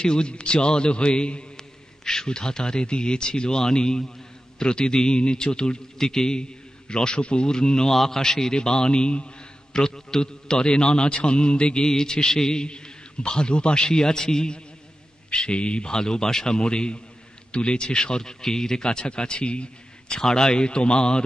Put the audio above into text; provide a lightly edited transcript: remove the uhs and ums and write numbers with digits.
উজ্জ্বল হয়ে। সুধা তারে দিয়েছিল আনি প্রতিদিন চতুর্দিকে রসপূর্ণ আকাশের বাণী। প্রত্যুত্তরে নানা ছন্দে গেয়েছে সে ভালোবাসিয়াছি। সেই ভালোবাসা মোরে তুলেছে স্বর্গের কাছাকাছি, ছাড়ায় তোমার।